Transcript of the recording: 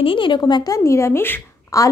নিন এরকম একটা নিরামিষ।